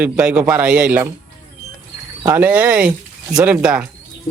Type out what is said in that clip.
ভাইগো পাড়াই আইলাম। মানে এই জরিপ দা।